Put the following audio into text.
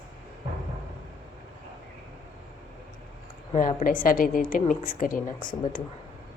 હવે આપણે સારી રીતે મિક્સ કરી નાખશું બધું.